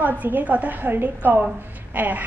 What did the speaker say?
我自己覺得佢呢個。